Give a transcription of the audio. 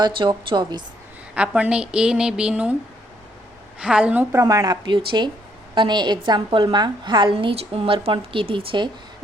ચોક 24. આપણને એ ને બીનું હાલનું પ્રમાણ આપ્યું છે અને એક્ઝામ્પલમાં હાલની જ ઉંમર પણ કીધી છે.